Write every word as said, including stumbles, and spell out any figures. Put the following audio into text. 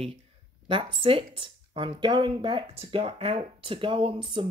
That's it. I'm going back to go out to go on some.